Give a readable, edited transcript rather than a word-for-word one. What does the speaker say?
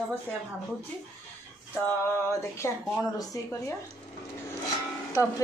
ହେବ ସେୟା ଭାବୁଛି। ତ ଦେଖିବା କ'ଣ ରୋଷେଇ କରିବା। ତ।